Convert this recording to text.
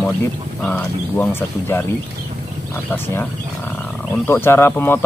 Modif dibuang satu jari atasnya. Untuk cara pemotongan.